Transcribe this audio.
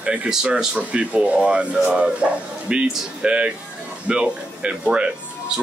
And concerns from people on meat, egg, milk, and bread. So.